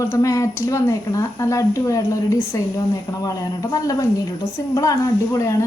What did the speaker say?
ഇപ്പോഴത്തെ മാറ്റിൽ വന്നേക്കണ നല്ല അടിപൊളിയായിട്ടുള്ള ഒരു ഡിസൈനിൽ വന്നേക്കണ വളയാണ് കേട്ടോ. നല്ല ഭംഗിയുണ്ട് കേട്ടോ. സിമ്പിളാണ്, അടിപൊളിയാണ്.